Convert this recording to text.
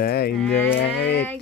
Enjoy.